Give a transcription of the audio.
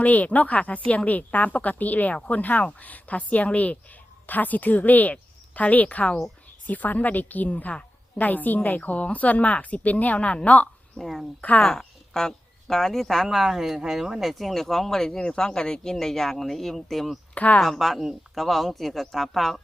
เลขเนาะค่ะ ถ้าเสี่ยงเลขตามปกติแล้วคนเฮาถ้าเสี่ยงเลข ถ้าสิถือเลข ถ้าเลขเข้าสิฝันว่าได้กินค่ะ ได้สิ่งได้ของส่วนมากสิเป็นแนวนั้นเนาะ แม่น ค่ะ ก็อธิษฐานว่าให้มันได้สิ่งได้ของบ่ได้สิ่งได้ของก็ได้กินได้อยากได้อิ่มเต็ม ค่ะ ก็บ้านก็เว้าจังซี่ก็กราบพระ